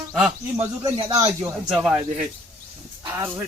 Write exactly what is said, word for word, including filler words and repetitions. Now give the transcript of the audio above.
હા. એ મજૂર લઈને નેદા ગયો. જવાય દે હેડ. હારું હેડ.